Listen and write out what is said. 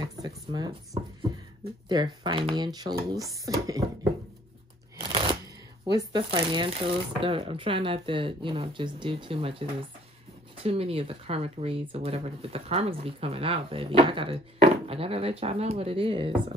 Next 6 months. Their financials. What's the financials? I'm trying not to, you know, just do too much of this, too many of the karmic reads or whatever, but the karmics be coming out, baby. I gotta let y'all know what it is.